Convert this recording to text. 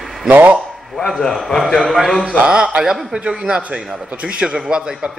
No. Władza, partia rządząca. A ja bym powiedział inaczej nawet. Oczywiście, że władza i partia